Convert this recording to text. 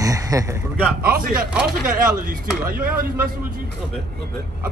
What we got? I also got allergies too. Are your allergies messing with you? A little bit, a little bit. I